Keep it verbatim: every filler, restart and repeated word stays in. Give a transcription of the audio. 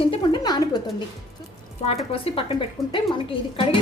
చింతపండు నానిపోతుంది. వాటర్ పోసి పక్కన పెట్టుకుంటే మనకి ఇది కడిగి.